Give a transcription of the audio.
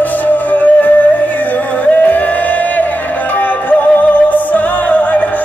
Away the rain, black hole sun.